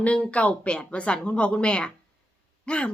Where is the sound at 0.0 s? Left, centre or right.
Left.